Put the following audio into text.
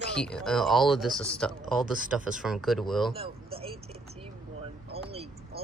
All of this is stuff. All this stuff is from Goodwill. No, the AT&T one only.